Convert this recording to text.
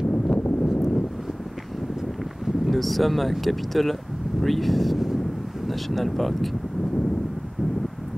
Nous sommes à Capitol Reef National Park.